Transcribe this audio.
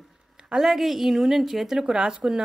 అలాగే ఈ నూనెను చేతులకు రాసుకున్న.